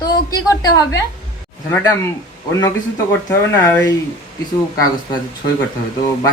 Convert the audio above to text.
তো কি করতে হবে? আচ্ছা ম্যাডাম, অন্য কিছু তো করতে হবে না, ওই কিছু কাগজপত্র সই করতে হবে। তো।